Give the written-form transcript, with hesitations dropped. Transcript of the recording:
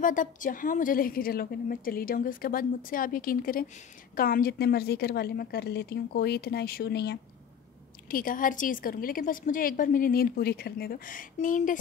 बाद आप जहाँ मुझे लेके चलोगे ना मैं चली जाऊँगी। उसके बाद मुझसे आप यकीन करें काम जितने मर्ज़ी करवा ले मैं कर लेती हूँ, कोई इतना इशू नहीं है, ठीक है, हर चीज़ करूँगी, लेकिन बस मुझे एक बार मेरी नींद पूरी करने दो। नींद।